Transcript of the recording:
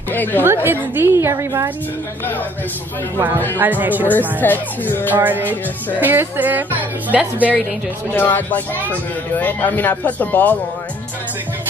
Look, it's D, everybody. Wow, I didn't actually smile. Tattoo artist, piercer. That's very dangerous. No, I'd like for you to do it. I mean, I put the ball on.